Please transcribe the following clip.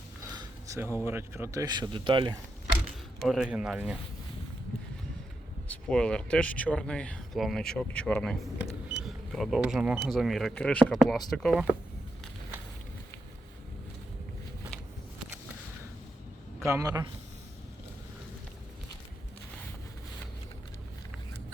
Це говорить про те, що деталі оригінальні. Спойлер теж чорний, плавничок чорний. Продовжимо заміри. Кришка пластикова. Камера.